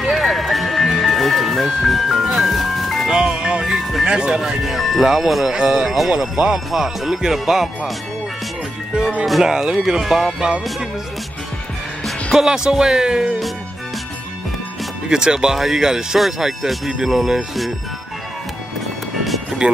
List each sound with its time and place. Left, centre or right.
0.1 s music: centre
3.1 s music: centre
4.0 s speech: right
4.4 s speech: centre
9.4 s speech: centre
10.4 s speech: right
12.4 s speech: centre
15.0 s speech: centre
19.1 s music: centre